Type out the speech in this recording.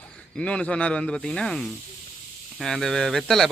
இன்னொன்று சொன்னார் வந்து பார்த்திங்கன்னா, அந்த வெத்தலை.